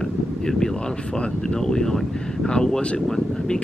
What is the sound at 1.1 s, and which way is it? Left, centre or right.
Speech, centre.